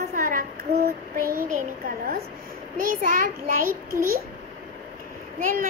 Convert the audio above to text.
Or acrylic paint, any colors. Please add lightly. Then